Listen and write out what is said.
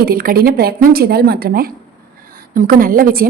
രീതിയിൽ കഠിന പ്രയത്നം ചെയ്താൽ മാത്രമേ നമുക്ക് നല്ല വിജയം.